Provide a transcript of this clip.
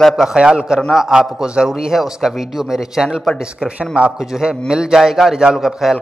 का ख्याल करना आपको ज़रूरी है। उसका वीडियो मेरे चैनल पर डिस्क्रिप्शन में आपको जो है मिल जाएगा। रिजाल ग़ैब ख्याल।